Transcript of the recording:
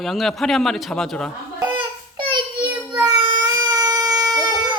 양우야, 파리 한 마리 잡아줘라. 가지마.